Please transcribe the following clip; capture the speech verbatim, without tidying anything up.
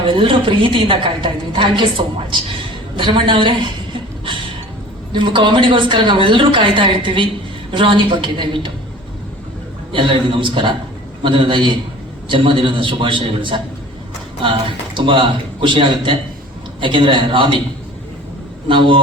ನಾವೆಲ್ಲರೂ ಪ್ರೀತಿಯಿಂದ ಕಾಯ್ತಾ ಇದ್ವಿ. Thank you so much. Dharmanna ಅವರೇ, ನಿಮ್ಮ ಕಾಮಿಡಿಗೋಸ್ಕರ ನಾವೆಲ್ಲರೂ ಕಾಯ್ತಾ ಇರ್ತೀವಿ. ರಾನಿ ಬಗ್ಗೆ ದಯವಿಟ್ಟು. ಎಲ್ಲರಿಗೂ ನಮಸ್ಕಾರ. ಮೊದಲನೇದಾಗಿ ಜನ್ಮದಿನದ ಶುಭಾಶಯಗಳು ಸರ್. ತುಂಬ ಖುಷಿಯಾಗುತ್ತೆ, ಯಾಕೆಂದರೆ ರಾನಿ ನಾವು.